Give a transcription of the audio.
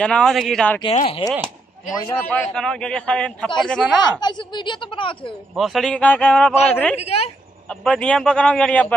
जनावा से गिटार के हैं हे मोइला पर कनो जरिए सारे थप्पड़ दे ना। कैसे वीडियो तो बनावत है? भोसड़ी के कहां कैमरा पकड़ रे? अब दिया पकड़ाओ यार अब।